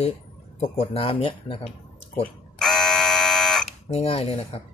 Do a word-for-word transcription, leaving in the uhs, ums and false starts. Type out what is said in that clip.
ตัวกดน้ำเนี้ยนะครับ กด ง่ายๆเลยนะครับ